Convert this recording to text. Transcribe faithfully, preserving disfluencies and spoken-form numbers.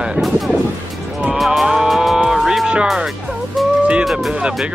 Whoa, reef shark. See the, the bigger.